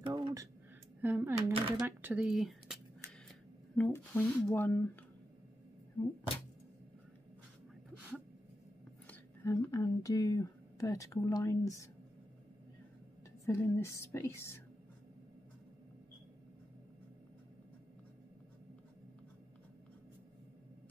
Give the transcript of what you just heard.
Gold. I'm going to go back to the 0.1 oh, I put that, and do vertical lines to fill in this space.